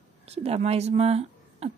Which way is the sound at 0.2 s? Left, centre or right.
Right.